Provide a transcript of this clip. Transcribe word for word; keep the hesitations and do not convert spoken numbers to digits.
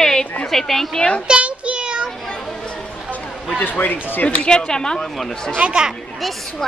Hey, can you say thank you? Thank you. We're just waiting to see if Who'd you get, Gemma? Find one of I got this one.